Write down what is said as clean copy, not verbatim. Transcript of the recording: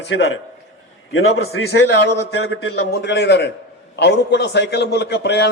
ನಡೆಸಿದ್ದಾರೆ. ಇನ್ನೊಬ್ರು ಶ್ರೀಶೈಲ ಆಳೂರು ಅಂತ ಹೇಳ್ಬಿಟ್ಟು ಇಲ್ಲಿ ನಮ್ಮ ಮುಂದ್ಗಡೆ ಇದ್ದಾರೆ. ಅವರು ಕೂಡ ಸೈಕಲ್ ಮೂಲಕ ಪ್ರಯಾಣ.